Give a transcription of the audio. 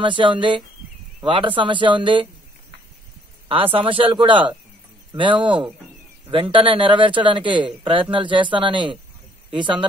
సమస్య ఉంది, వాటర్ సమస్య ఉంది. ఆ సమస్యలు కూడా మేము వెంటనే నెరవేర్చడానికి ప్రయత్నాలు చేస్తానని ఈ సందర్భంగా.